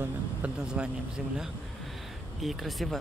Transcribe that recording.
Под названием «Земля». И красиво.